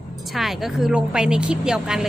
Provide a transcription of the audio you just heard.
ใช่ก็คือลงไปในคลิปเดียวกันเลย